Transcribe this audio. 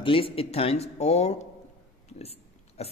At least 8 times or